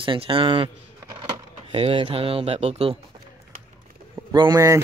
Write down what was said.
Santana, Roman.